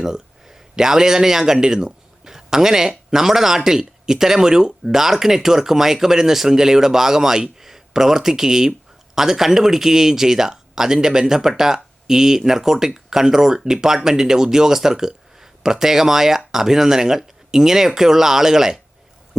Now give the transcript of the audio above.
രാവിലെ തന്നെ ഞാൻ കണ്ടിരുന്നു. അങ്ങനെ നമ്മുടെ നാട്ടിൽ ഇത്തരമൊരു ഡാർക്ക് നെറ്റ്വർക്ക് മയക്കുമരുന്ന് ശൃംഖലയുടെ ഭാഗമായി പ്രവർത്തിക്കുകയും അത് കണ്ടുപിടിക്കുകയും ചെയ്ത അതിന്റെ ബന്ധപ്പെട്ട ഈ നർക്കോട്ടിക് കൺട്രോൾ ഡിപ്പാർട്ട്മെൻറ്റിന്റെ ഉദ്യോഗസ്ഥർക്ക് പ്രത്യേകമായ അഭിനന്ദനങ്ങൾ. ഇങ്ങനെയൊക്കെയുള്ള ആളുകളെ.